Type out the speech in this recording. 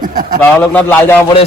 বাবা লোকনাথ লাল জামা পরে।